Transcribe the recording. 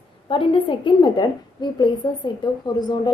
But in the second method, we place a set of horizontal